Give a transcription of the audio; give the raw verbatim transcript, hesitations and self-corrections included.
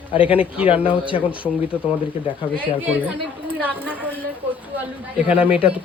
আর এখানে কি রান্না হচ্ছে এখন সঙ্গীতা তোমাদেরকে দেখাবে, শেয়ার করবে। এখানে তুমি রান্না করলে কচু আলু। এখানে আমি এটা।